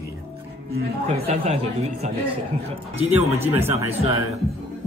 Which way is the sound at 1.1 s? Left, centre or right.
Centre.